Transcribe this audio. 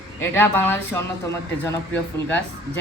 এটা বাংলাদেশের অন্যতম একটা জনপ্রিয় ফুল গাছ।